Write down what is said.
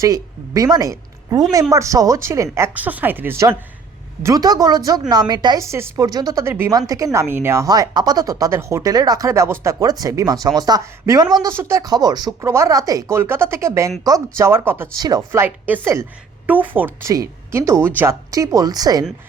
সেই বিমানে crew member সহ ছিলেন 137 জন। দ্রুত গোলযোগ না মেটায় শেষ পর্যন্ত তাদের বিমান থেকে নামিয়ে নেওয়া হয়। আপাতত তাদের হোটেলে রাখার ব্যবস্থা করেছে বিমান সংস্থা। বিমানবন্দর সূত্রের খবর, শুক্রবার রাতে কলকাতা থেকে ব্যাংকক যাওয়ার কথা ছিল ফ্লাইট SL 243, কিন্তু যাত্রী বলছেন।